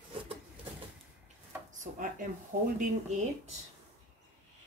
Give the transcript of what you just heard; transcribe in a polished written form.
So I am holding it.